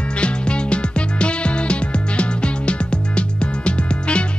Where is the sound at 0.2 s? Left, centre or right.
Left.